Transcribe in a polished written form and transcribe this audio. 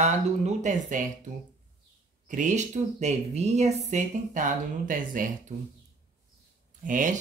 No deserto. Cristo devia ser tentado no deserto.